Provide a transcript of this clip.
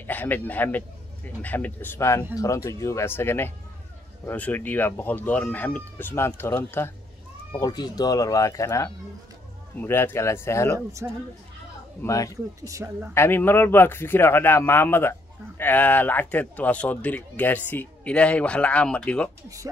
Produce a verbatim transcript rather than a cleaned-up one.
Axmed Maxamed Maxamed Cusmaan Toronto jooga, asagane wuxuu soo dhiibaa boqol doolar. Maxamed Cusmaan Toronto, boqolkiis doolar waa kanaa. Muraadka la sahlo. Amiin. Mar walba waa ka fikira, waxuu dhahaa maamada ah, lacagteed waa soo diri, gaarsii. Ilaahay wax la'aan ma dhigo.